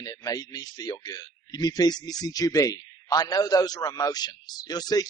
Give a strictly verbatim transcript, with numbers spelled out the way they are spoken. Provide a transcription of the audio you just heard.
And it made me feel good. E me fez me sentir bem. I know those are emotions. Eu sei.